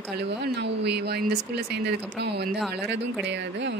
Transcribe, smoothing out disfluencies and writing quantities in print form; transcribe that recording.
அழுவா. நான் இவ இந்த ஸ்கூலில் சேர்ந்ததுக்கப்புறம் அவள் வந்து அழறதும் கிடையாது. அவள்.